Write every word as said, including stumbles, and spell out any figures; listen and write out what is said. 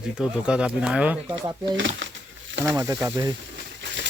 જીતો ધોકા કાપીને આવ્યો. ધોકા કાપ્યા. એના માટે કાપે.